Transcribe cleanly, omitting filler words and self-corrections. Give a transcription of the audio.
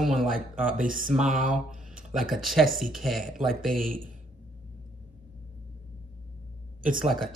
Someone like they smile like a Cheshire cat, like it's like a